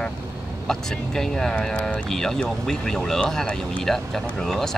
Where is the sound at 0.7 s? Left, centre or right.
Centre.